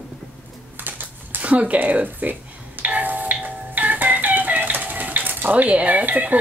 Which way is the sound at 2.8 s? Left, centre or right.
Right.